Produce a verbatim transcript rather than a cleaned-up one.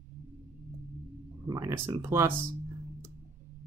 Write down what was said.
Minus and plus.